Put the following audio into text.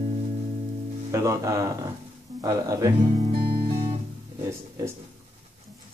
Perdón, a re. Es esto.